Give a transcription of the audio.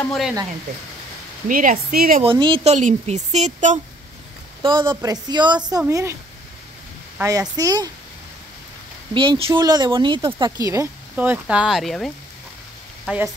Morena, gente. Mira, así de bonito, limpicito. Todo precioso, mire. Ahí así. Bien chulo de bonito está aquí, ¿ves? Toda esta área, ¿ves? Ahí así.